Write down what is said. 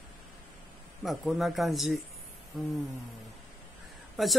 まあこんな感じ。うん。まあ、ち